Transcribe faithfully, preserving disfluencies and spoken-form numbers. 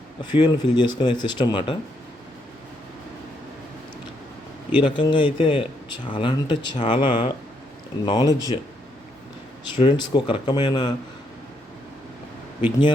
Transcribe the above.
ఫ్యూయల్ని fill చేసుకునే system అన్నమాట. ఈ రకంగా అయితే చాలా అంటే చాలా నాలెడ్జ్ స్టూడెంట్స్కి ఒక రకమైన విజ్ఞానం.